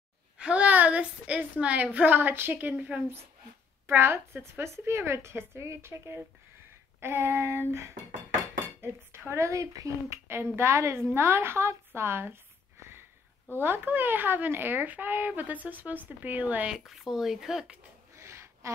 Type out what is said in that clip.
Hello, this is my raw chicken from Sprouts. It's supposed to be a rotisserie chicken, and it's totally pink, and that is not hot sauce. Luckily, I have an air fryer, but this is supposed to be like fully cooked.